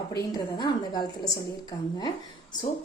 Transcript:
அப்படின்றத தான் அந்த காலத்தில் சொல்லியிருக்காங்க. ஸோ.